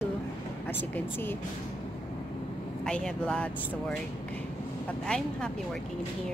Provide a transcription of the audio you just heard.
As you can see, I have lots to work, but I'm happy working in here.